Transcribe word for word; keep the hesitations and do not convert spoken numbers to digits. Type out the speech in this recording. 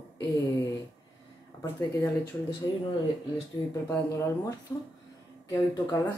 Eh, aparte de que ya le he hecho el desayuno, le, le estoy preparando el almuerzo, que hoy toca la